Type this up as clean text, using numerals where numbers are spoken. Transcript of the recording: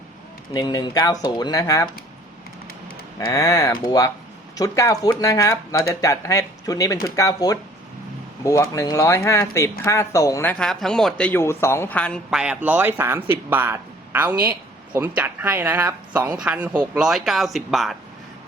1190 นะครับ บวกชุด 9 ฟุตนะครับ เราจะจัดให้ชุดนี้เป็นชุด 9 ฟุต บวก 150 ค่าส่งนะครับ ทั้งหมดจะอยู่ 2,830 บาท เอางี้ผมจัดให้นะครับ 2,690 บาท